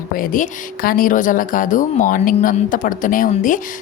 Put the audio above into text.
పోయేది. కానీ ఈరోజు అలా కాదు, మార్నింగ్ అంతా పడుతూనే ఉంది.